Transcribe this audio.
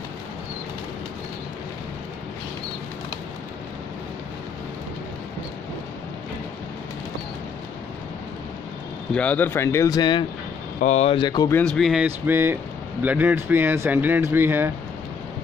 ज़्यादातर फैंटेल्स हैं और जैकोबियंस भी हैं इसमें, ब्लडनेट्स भी हैं, सेंटिनेट्स भी हैं।